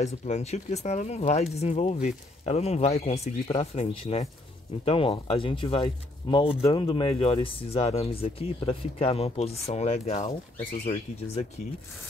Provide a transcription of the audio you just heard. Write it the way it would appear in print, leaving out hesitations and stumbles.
O plantio, porque senão ela não vai desenvolver, ela não vai conseguir ir pra frente, né? Então, ó, a gente vai moldando melhor esses arames aqui pra ficar numa posição legal, essas orquídeas aqui.